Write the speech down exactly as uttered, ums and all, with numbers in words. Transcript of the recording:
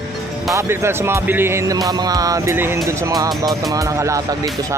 Ma-update sa mga bilihin, mga mga bilihin dun sa mga about na mga nakalatag dito sa.